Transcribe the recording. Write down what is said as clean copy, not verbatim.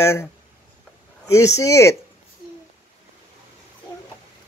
Is it?